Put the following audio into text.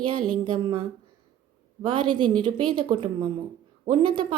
లింగమ్మ వారిది నిరుపేద కుటుంబము. ఉన్నత.